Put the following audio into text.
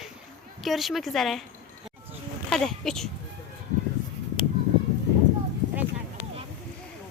Görüşmek üzere. Hadi 3. Evet arkadaşlar.